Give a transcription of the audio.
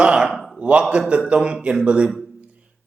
வாக்குத்தத்தம் என்பது.